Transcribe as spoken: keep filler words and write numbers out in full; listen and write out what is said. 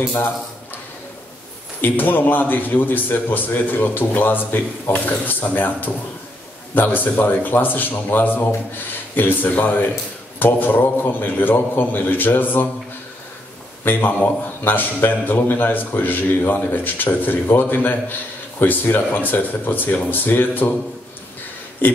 I puno mladih ljudi se posvetilo tu glazbi otkako sam ja tu. Da li se bave klasičnom glazbom ili se bave pop rockom ili rockom ili jazzom. Mi imamo naš band Luminize koji živi vani već četiri godine, koji svira koncerte po cijelom svijetu. I